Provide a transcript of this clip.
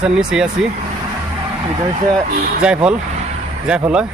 নিচেই আছি। এটা হচ্ছে জায়ফল, জায়ফল হয়।